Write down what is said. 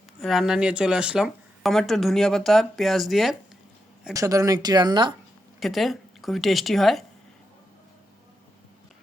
রান্না নিয়ে চলে আসলাম। টমেটো, ধনিয়া পাতা, পেঁয়াজ দিয়ে এক সাধারণ একটি রান্না, খেতে খুবই টেস্টি হয়।